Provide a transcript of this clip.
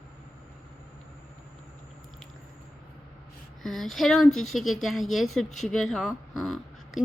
새로운 지식에 대한 예습 집에서.